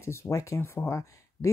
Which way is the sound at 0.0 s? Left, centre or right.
Left.